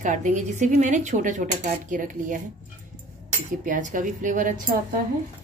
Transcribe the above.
काट देंगे, जिसे भी मैंने छोटा छोटा काट के रख लिया है, क्योंकि प्याज का भी फ्लेवर अच्छा आता है।